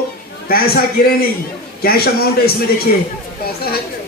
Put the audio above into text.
पैसा गिरे नहीं, कैश अमाउंट है इसमें देखिए।